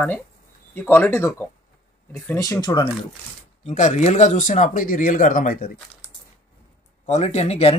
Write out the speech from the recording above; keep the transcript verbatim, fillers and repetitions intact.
కానీ ఈ క్వాలిటీ దొరకవు. ఇది ఫినిషింగ్ చూడండి మీరు. ఇంకా రియల్గా చూసినప్పుడు ఇది రియల్గా అర్థమవుతుంది. క్వాలిటీ అన్ని గ్యారంటీ.